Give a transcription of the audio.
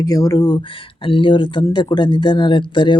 ಅವರು ಅಲ್ಲಿ ಅವರ ತಂದೆ ಕೂಡ ನಿಧನರಾಗ್ತಾರೆ.